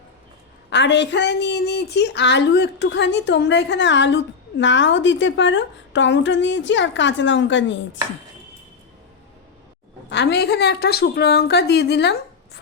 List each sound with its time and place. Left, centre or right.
0.7 s a woman's voice: left
10.1 s a woman's voice: left